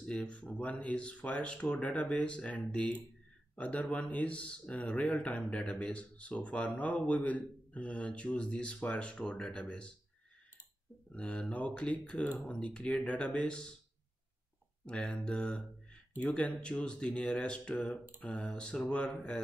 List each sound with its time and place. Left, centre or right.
0.0 s speech: centre
11.1 s speech: centre
14.9 s speech: centre